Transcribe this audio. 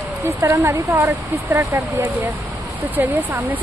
किस तरह नदी था और किस तरह कर दिया गया। तो चलिए सामने से।